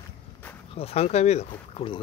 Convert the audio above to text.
3回目だ、ここ来るの。